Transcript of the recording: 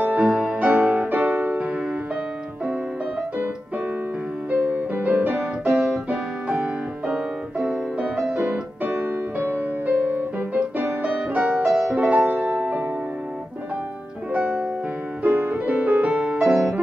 (no speech)